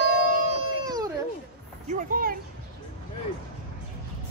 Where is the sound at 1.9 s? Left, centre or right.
Right.